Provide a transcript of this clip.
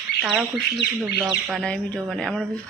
তারাও খুব সুন্দর সুন্দর ব্লগ বানায়, ভিডিও বানায়। আমার বেশ।